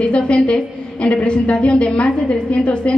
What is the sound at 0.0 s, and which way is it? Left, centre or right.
A woman's voice, left.